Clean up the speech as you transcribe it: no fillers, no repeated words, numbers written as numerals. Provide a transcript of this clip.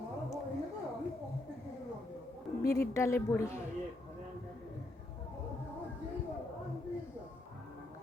বিড়ির ডালে বড়ি।